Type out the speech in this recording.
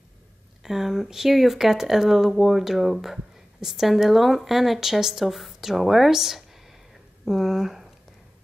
Here you've got a little wardrobe, a standalone, and a chest of drawers.